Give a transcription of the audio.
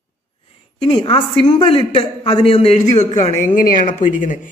ഇനി ആ സിമ്പലിട്ട് അതിനെ ഒന്ന് എഴുതി വെക്കുകയാണ്. എങ്ങനെയാണ് അപ്പോൾ ഇരിക്കുന്നത്?